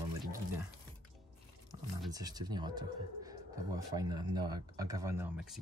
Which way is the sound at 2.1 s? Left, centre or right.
Centre.